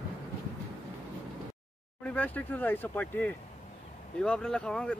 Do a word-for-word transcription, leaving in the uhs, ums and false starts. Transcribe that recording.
अपनी best exercise सपाटे ये आपने लिखावांगे।